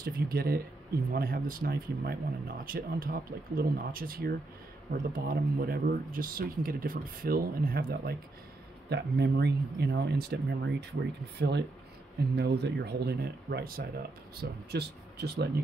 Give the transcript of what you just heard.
If you get it, you want to have this knife, you might want to notch it on top, like little notches here or the bottom, whatever, just so you can get a different feel and have that, like, that memory, you know, instant memory to where you can feel it and know that you're holding it right side up. So just letting you